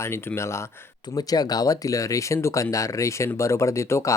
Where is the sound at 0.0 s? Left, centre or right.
Left.